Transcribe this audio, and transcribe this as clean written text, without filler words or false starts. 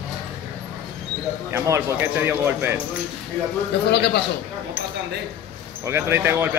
Mi amor, ¿por qué te dio golpe? ¿Qué fue lo que pasó? ¿Por qué tú le diste golpe?